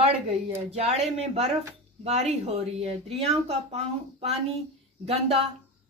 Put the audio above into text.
बढ़ गई है। जाड़े में बर्फबारी हो रही है। दरियाओं का पानी गंदा।